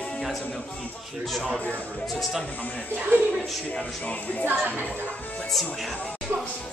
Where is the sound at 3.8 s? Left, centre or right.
Left.